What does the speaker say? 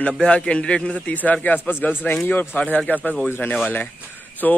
90,000 candidate में से 30,000 के आसपास गर्ल्स रहेंगी और 60,000 के आसपास बॉयज़ रहने वाले हैं।